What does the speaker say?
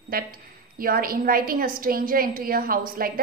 That you are inviting a stranger into your house, like